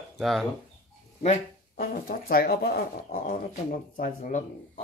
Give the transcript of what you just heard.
Mẹ, txais ob txais.